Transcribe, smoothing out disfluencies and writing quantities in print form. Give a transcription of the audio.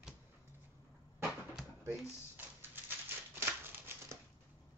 Base.